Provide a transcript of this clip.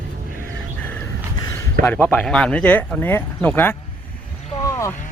ไปเดี๋ยวพ่อไปให้ผ่านไหมเจ๊วันนี้หนุกนะ ก็